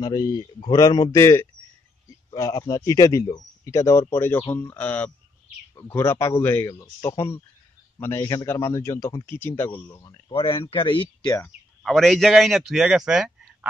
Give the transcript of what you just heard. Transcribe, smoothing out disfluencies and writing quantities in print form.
আপনার ওই ঘোড়ার মধ্যে আপনার ইটা দিল, ইটা দেওয়ার পরে যখন ঘোড়া পাগল হয়ে গেল, তখন মানে এখানকার মানুষজন তখন কি চিন্তা করলো? মানে পরে এনকার ইটটা আবার এই জায়গায় না থুয়ে গেছে।